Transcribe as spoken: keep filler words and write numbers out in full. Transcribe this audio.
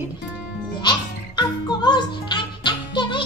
Yes, of course. And, and can I